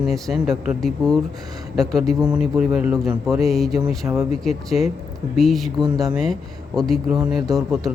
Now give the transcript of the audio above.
কিনেছেন ডক্টর দীপু মনির পরিবারের লোকজন। পরে এই জমি স্বাভাবিকের চেয়ে ২০ গুণ দামে অধিগ্রহণের দরপত্র।